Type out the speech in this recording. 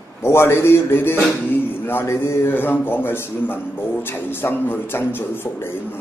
冇啊！你啲議員啊，你啲香港嘅市民冇齊心去爭取福利啊嘛。